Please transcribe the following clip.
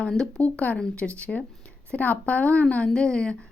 வந்து பூக்க ஆரம்பிச்சிருச்சு. சரி, அப்போ தான் நான் வந்து.